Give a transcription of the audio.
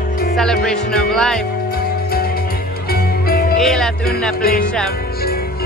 Celebration of Life. Élet ünneplése.